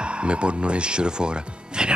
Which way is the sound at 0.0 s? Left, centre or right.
Right.